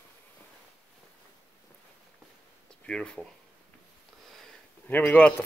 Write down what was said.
It's beautiful. Here we go at the